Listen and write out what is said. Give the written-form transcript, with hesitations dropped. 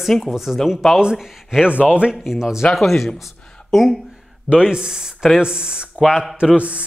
5. Vocês dão um pause, resolvem e nós já corrigimos. 1, 2, 3, 4,